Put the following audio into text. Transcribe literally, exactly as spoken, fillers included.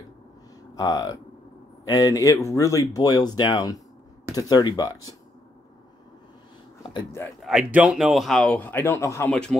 Uh, and it really boils down to thirty bucks. I, I don't know how I don't know how much more.